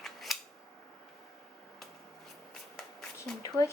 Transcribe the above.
คิงถ้วย